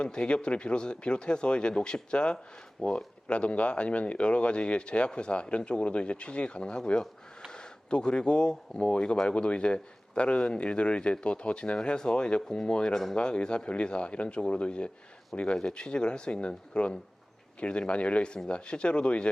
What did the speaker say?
대기업들을 비롯해서 이제 녹십자 뭐라든가 아니면 여러 가지 제약회사 이런 쪽으로도 이제 취직이 가능하고요. 또 그리고 뭐 이거 말고도 이제 다른 일들을 이제 또 더 진행을 해서 이제 공무원이라든가 의사, 변리사 이런 쪽으로도 이제 우리가 이제 취직을 할 수 있는 그런 길들이 많이 열려 있습니다. 실제로도 이제.